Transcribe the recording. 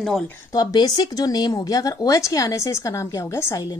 तो अब बेसिक जो नेम हो गया, अगर OH के आने से इसका नाम क्या हो गया, साइलेनॉल।